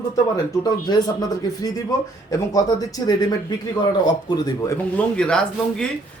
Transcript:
করতে পারেন, total dress আপনাদেরকে ফ্রি দিব এবং কথা দিচ্ছি রেডিমেড বিক্রি করাটা অফ করে দিব। এবং লুঙ্গি, রাজ লুঙ্গি।